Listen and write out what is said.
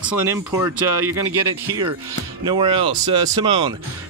Excellent import. You're going to get it here, nowhere else. Simone.